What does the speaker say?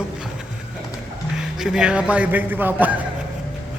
Sinira pa i-bike ni Papa.